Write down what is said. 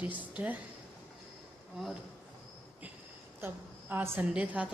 है। और तब आज संडे था।